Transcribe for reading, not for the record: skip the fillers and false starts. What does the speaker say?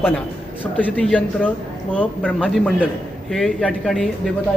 सप्तशती यंत्र व ब्रह्मादी मंडल हे या ठिकाणी देवता.